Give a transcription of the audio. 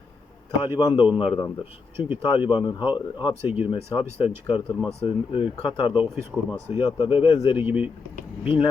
Taliban da onlardandır. Çünkü Taliban'ın hapse girmesi, hapisten çıkartılması, Katar'da ofis kurması ya da ve benzeri gibi binler.